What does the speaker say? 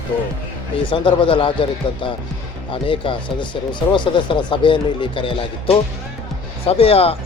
ಈ ಸಂದರ್ಭದಲ್ಲಿ ಹಾಜರಿದ್ದಂಥ ಅನೇಕ ಸದಸ್ಯರು, ಸರ್ವ ಸದಸ್ಯರ ಸಭೆಯನ್ನು ಇಲ್ಲಿ ಕರೆಯಲಾಗಿತ್ತು. ಸಭೆಯ